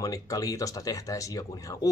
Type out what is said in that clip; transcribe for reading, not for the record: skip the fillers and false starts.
Harmonikkaliitosta tehtäisiin joku ihan.